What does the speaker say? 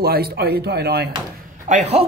Iodide ion. I hope.